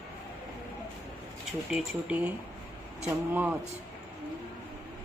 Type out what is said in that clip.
छोटे छोटे चम्मच।